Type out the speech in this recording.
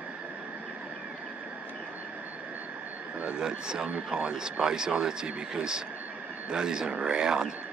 That's some kind of space oddity because that isn't round.